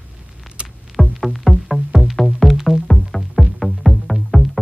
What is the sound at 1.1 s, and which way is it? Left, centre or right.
Music, centre.